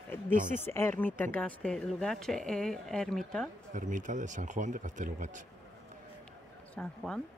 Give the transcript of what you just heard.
This is Ermita Gaztelugatxe, Ermita. Ermita de San Juan de Gaztelugatxe. San Juan.